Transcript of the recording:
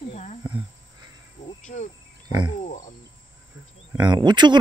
우측. 예. 우측으로.